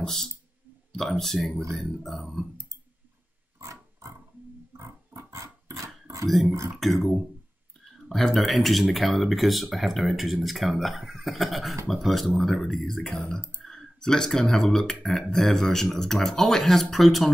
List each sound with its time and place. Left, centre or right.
0.0 s speech: centre
2.5 s clicking: right
3.5 s pig: right
4.7 s dog: right
6.2 s speech: centre
8.2 s speech: centre